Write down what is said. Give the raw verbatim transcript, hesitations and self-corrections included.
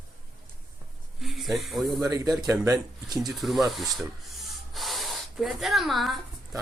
Sen o yollara giderken ben ikinci turumu atmıştım. Yeter ama.